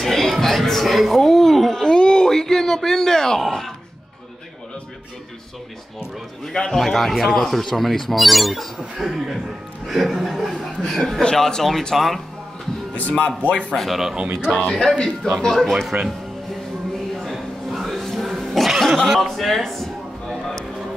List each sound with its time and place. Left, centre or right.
0.0 s a sound: centre
5.9 s speech: centre
13.4 s speech: left
13.7 s speech: centre
14.1 s speech: centre
14.6 s speech: centre
15.9 s speech: right
17.2 s a sound: centre